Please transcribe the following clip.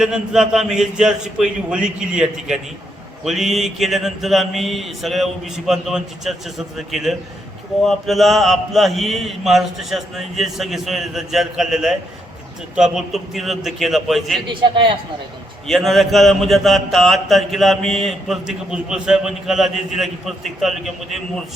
त्यानंतर आता आम्ही HGRची पहिली होळी केली या ठिकाणी. होळी केल्यानंतर आम्ही सगळ्या OBC बांधवांची चर्चासत्र केलं की बाबा आपल्याला आपला ही महाराष्ट्र शासनाने जे सगळे सोयऱ्याचा GR काढलेला आहे ते ताबडतोब ती रद्द केला पाहिजे. पुढची दिशा काय असणार आहे तुमची? येणाऱ्या काळामध्ये आता 8 तारखेला आम्ही प्रत्येक भुजबळ साहेबांनी काल आदेश दिला की प्रत्येक तालुक्यामध्ये मोर्चा.